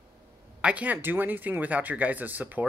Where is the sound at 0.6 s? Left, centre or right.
Right.